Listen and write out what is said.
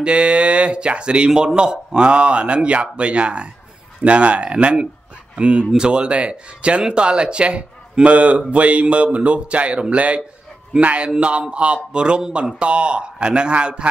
ទេ ចាស់សេរីមុននោះ អូ អាហ្នឹងយ៉ាប់វិញហើយ ហ្នឹងហើយ អាហ្នឹងមិនស្រួលទេ។ អញ្ចឹងតើតែចេះមើលវ័យ មើលមនុស្ស ចែករំលែក ណែនាំ អប់រំបន្ត អាហ្នឹងហៅថា